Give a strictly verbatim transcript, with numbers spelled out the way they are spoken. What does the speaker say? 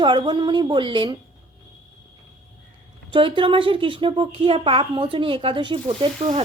চর্বণমুনি বললেন, চৈত্র মাসের কৃষ্ণপক্ষিয়া পাপ মোচনী একাদশী ব্রতের প্রভাবে।